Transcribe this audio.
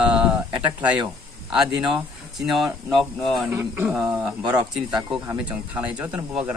attack khlaio. A dino chini nok ni borok chini takhuk hamwi chwng thanglai jotono bubagra.